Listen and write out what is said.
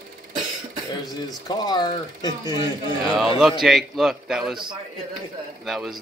There's his car. Oh, look, Jake, look. That was